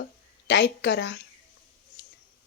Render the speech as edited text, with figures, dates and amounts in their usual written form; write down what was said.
Type करा.